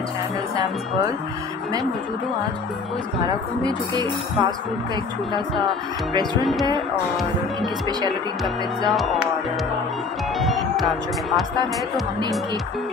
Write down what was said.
Channel Sam's world. मैं मौजूद हूँ आज कुकोज़ बाराको में, जो कि फास्ट फूड का एक छोटा सा रेस्टोरेंट है और इनकी स्पेशलिटी इनका पिज़्ज़ा और इनका जो है पास्ता है। तो हमने इनकी एक